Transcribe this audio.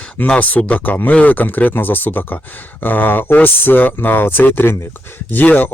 На судака. Ми конкретно за судака. Ось на цей трійник. Є.